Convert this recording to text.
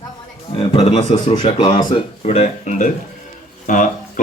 പ്രഥമ ശുശ്രൂഷ ക്ലാസ് ഇവിടെ ഉണ്ട്. ആ.